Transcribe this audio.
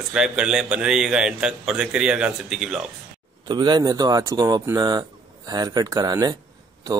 Subscribe कर लें, बने रहिएगा एंड तक और देखते रहिए अरकान सिद्दीकी ब्लॉग्स। तो भी गाइस मैं तो आ चुका हूँ अपना हेयर कट कराने। तो।